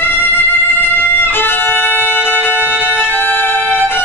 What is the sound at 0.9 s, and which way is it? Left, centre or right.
Violin, left.